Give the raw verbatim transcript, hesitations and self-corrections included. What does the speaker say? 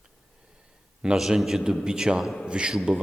Narzędzie do bicia wyśrubowanego.